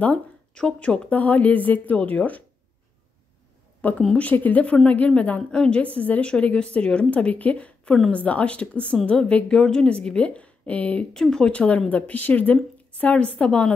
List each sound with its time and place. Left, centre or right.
0.0 s a woman's voice: centre
3.8 s a woman's voice: left
11.1 s a woman's voice: centre
11.5 s a woman's voice: centre